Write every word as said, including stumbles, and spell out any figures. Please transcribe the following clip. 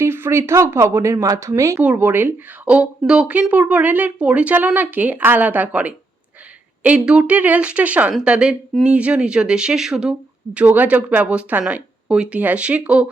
পৃথক ভবনের মাধ্যমে পূর্ব রেল ও দক্ষিণ পূর্ব রেলের পরিচালনাকে আলাদা করে। এই দুটি রেল স্টেশন তাদের নিজ নিজ দেশে শুধু যোগাযোগ ব্যবস্থা নয়, ঐতিহাসিক ও।